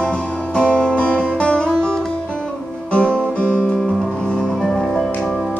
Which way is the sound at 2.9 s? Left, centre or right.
Left.